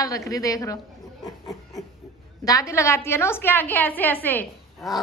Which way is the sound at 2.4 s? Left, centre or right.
Centre.